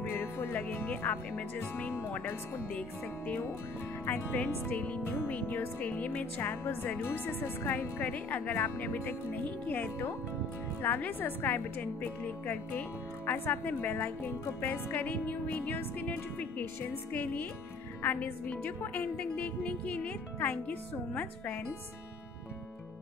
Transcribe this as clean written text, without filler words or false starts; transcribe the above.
Beautiful लगेंगे। आप images में इन मॉडल्स को देख सकते हो। And friends, daily new videos के लिए मेरे चैनल को ज़रूर से सब्सक्राइब करें अगर आपने अभी तक नहीं किया है तो। लावले सब्सक्राइब बटन पर क्लिक करके और साथ में बेल आइकन को प्रेस करें न्यू वीडियोस के नोटिफिकेशंस के लिए। एंड इस वीडियो को एंड तक देखने के लिए thank you so much friends.